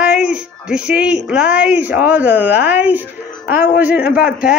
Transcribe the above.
Lies, deceit, lies, all the lies. I wasn't a bad person.